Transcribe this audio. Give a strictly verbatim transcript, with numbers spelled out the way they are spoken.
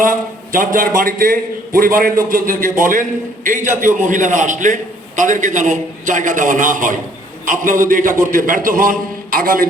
যার যার বাড়িতে পরিবারের লোকজনদেরকে বলেন, এই জাতীয় মহিলারা আসলে তাদেরকে যেন জায়গা দেওয়া না হয়। আপনারা যদি এটা করতে ব্যর্থ হন, আগামী।